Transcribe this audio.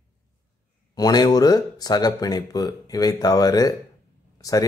முனைவுறு சகப்பிணைப்பு. இவை தவறு. சரி.